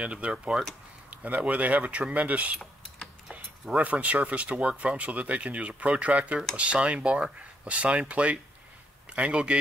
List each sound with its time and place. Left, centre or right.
0.0 s speech: centre
3.7 s speech: right